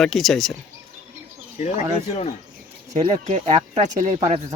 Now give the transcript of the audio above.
কি চাইছেন? ছেলেকে একটা ছেলে পাড়াতে।